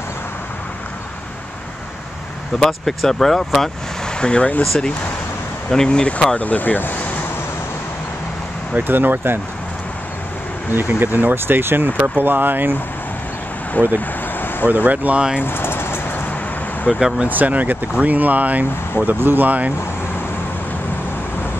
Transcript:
The bus picks up right out front, bring you right in the city. Don't even need a car to live here. Right to the north end. And you can get to North Station, the purple line, or the red line. Go to Government Center and get the green line or the blue line.